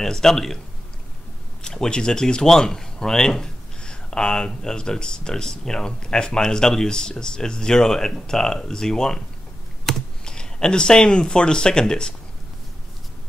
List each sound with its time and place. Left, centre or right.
0.0 s speech: centre
1.6 s speech: centre